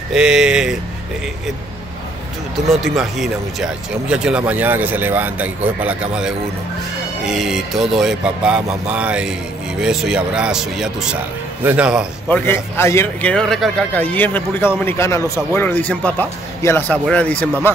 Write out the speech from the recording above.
Tú no te imaginas, muchacho. Un muchacho en la mañana que se levanta y coge para la cama de uno y todo es papá, mamá y beso y abrazo y ya tú sabes. No es nada fácil. Porque ayer, quiero recalcar que allí en República Dominicana los abuelos le dicen papá y a las abuelas le dicen mamá.